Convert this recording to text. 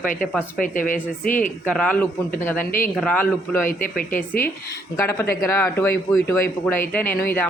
అయితే పసుపు అయితే వేసేసి ఇంకా రాళ్ళు ఉప్పు ఉంటుంది కదండి, ఇంకా రాళ్ళు ఉప్పులో అయితే పెట్టేసి గడప దగ్గర అటువైపు ఇటువైపు కూడా అయితే నేను ఇది.